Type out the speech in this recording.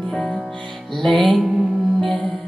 Länge.